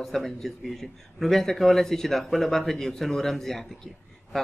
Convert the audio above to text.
واسطه باندې جذبیږي. نو بیا ته کولای شې چې دا خپله برخه دې یو څه نور هم زیاته کړې.